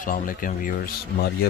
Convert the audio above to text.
अस्सलाम वालेकुम व्यूअर्स, मारिया।